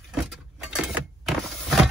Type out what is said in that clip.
(no speech)